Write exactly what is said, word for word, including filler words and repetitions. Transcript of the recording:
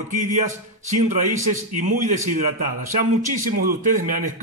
Orquídeas sin raíces y muy deshidratadas. Ya muchísimos de ustedes me han escrito.